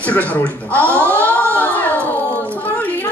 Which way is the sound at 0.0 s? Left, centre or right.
Left.